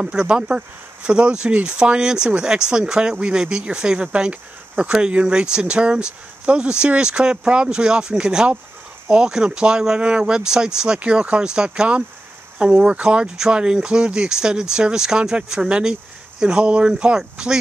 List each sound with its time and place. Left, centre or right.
0.0 s speech: centre
11.0 s speech: right